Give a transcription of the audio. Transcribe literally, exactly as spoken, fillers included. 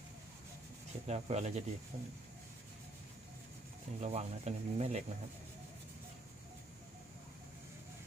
เช็ดแล้วเผื่ออะไรจะดีขึ้น ระวังนะตอนนี้มีแม่เหล็กนะครับ